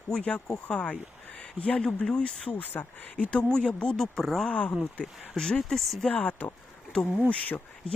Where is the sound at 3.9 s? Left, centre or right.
Centre.